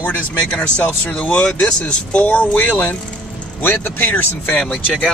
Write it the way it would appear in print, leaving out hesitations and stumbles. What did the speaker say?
We're just making ourselves through the wood. This is four-wheeling with the Peterson family. Check out.